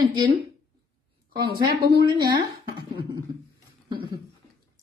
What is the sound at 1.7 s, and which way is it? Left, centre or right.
Speech, right.